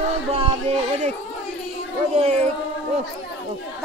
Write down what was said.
बाबे, वो देख, वो देख, ओ।